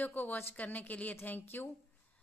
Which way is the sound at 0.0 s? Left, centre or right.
Left.